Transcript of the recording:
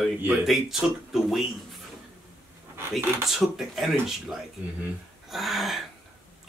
But they took the wave. They took the energy. Like,